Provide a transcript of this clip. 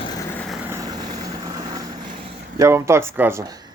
Я вам так скажу.